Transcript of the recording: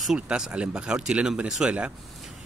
Consultas al embajador chileno en Venezuela.